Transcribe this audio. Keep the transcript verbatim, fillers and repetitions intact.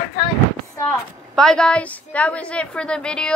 Stop. Bye guys. That was it for the video.